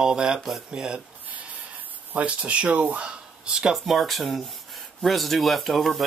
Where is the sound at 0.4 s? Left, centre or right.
Centre.